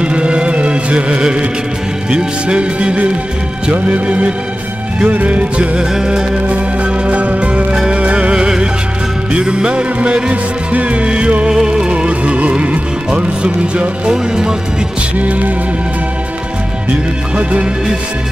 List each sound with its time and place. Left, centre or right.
0.0 s music: right
6.4 s music: right
15.1 s music: right
17.4 s music: right